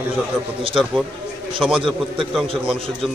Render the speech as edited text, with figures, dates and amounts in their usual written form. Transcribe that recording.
সরকার প্রতিষ্ঠার পর সমাজের প্রত্যেকটা অংশের মানুষের জন্য।